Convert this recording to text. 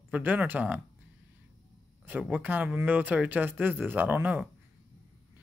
for dinner time. So what kind of a military test is this? I don't know.